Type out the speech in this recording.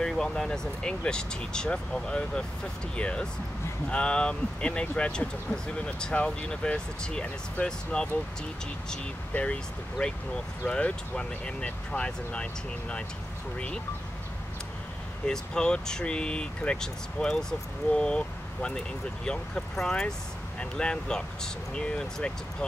Very well known as an English teacher of over 50 years, MA graduate of KwaZulu-Natal University, and his first novel, DGG Berry's The Great North Road, won the Mnet Prize in 1993. His poetry collection, Spoils of War, won the Ingrid Jonker Prize, and Landlocked, New and Selected